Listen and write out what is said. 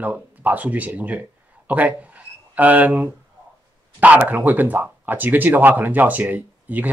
然后把数据写进去。OK，大的可能会更长啊，几个 G 的话可能就要写一个。